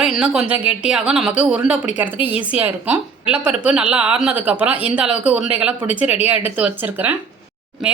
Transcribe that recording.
இன்னும் கொஞ்சம் கெட்டியாகும், நமக்கு உருண்டை பிடிக்கிறதுக்கு ஈஸியாக இருக்கும். கடலைப்பருப்பு நல்லா ஆறுனதுக்கப்புறம் இந்த அளவுக்கு உருண்டைகளை பிடிச்சி ரெடியாக எடுத்து வச்சுருக்கிறேன்.